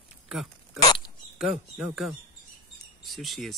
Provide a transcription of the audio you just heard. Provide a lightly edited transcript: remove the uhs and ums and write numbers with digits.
Go, go, go, no, go. Sushi is.